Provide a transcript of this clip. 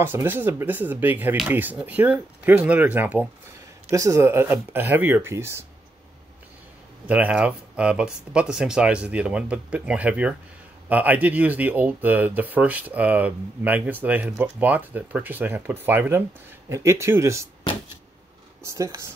Awesome. This is a big heavy piece. Here's another example. This is a heavier piece that I have, about the same size as the other one, but a bit more heavier. I did use the first magnets that I had bought, that purchased. I had put 5 of them, and it too just sticks.